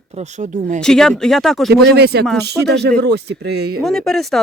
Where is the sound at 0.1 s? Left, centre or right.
Right.